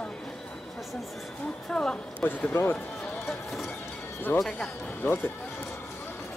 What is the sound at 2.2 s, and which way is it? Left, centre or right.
Speech, left.